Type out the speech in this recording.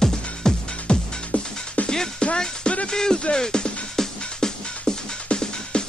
Give thanks for the music.